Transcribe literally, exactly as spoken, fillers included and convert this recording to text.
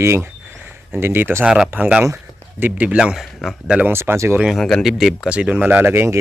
And then dito sa harap hanggang dibdib lang, no? Dalawang span siguro yung hanggang dibdib kasi doon malalagay yung gate.